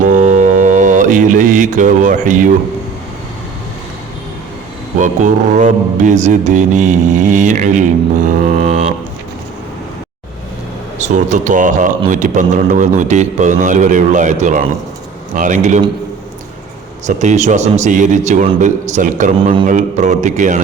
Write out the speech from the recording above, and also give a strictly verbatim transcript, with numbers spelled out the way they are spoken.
إليك وحيه وقل رب زدني علما. സൂറത്ത് ത്വാഹ നൂറ്റി പന്ത്രണ്ട് മുതൽ നൂറ്റി പതിനാല് വരെയുള്ള ആയത്തുകളാണ്. ആരെങ്കിലും സത്യവിശ്വാസം സ്വീകരിച്ചുകൊണ്ട് സൽക്കർമ്മങ്ങൾ പ്രവർത്തിക്കുകയാണെങ്കിൽ.